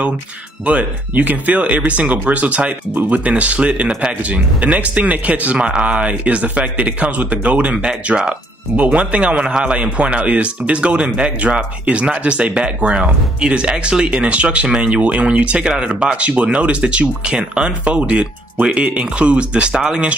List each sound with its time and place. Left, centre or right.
1.1 s speech: right
7.8 s speech: right
8.7 s speech: right
9.8 s speech: right
16.2 s speech: right